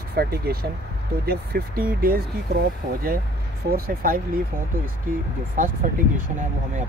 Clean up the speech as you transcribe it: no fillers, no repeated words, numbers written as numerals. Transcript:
Fertigation, तो जब 50 days की क्रॉप हो जाए, 4 से 5 लीफ हो, तो इसकी जो फर्स्ट फर्टिगेशन है वो हमें।